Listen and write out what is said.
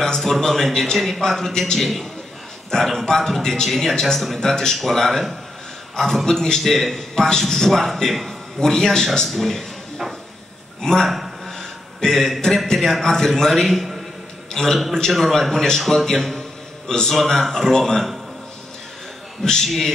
Transformăm în decenii, 4 decenii. Dar în 4 decenii această unitate școlară a făcut niște pași foarte uriași, aș spune, mari, pe treptele afirmării în rândul celor mai bune școli din zona romă. Și